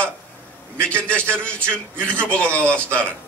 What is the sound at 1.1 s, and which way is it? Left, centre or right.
Speech, centre.